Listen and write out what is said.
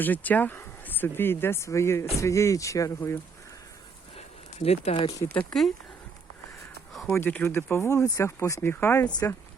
Життя собі йде своєю чергою. Літають літаки, ходять люди по вулицях, посміхаються.